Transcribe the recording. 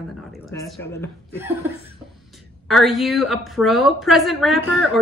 On the naughty list. Smash on the naughty list. Are you a pro present wrapper or